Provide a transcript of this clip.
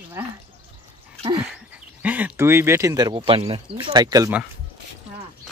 તું બેઠી ને તાર પપ્પાને સાયકલમાં. હા.